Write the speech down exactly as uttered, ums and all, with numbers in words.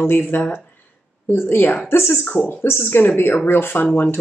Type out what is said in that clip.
Leave that. Yeah, this is cool. This is gonna be a real fun one to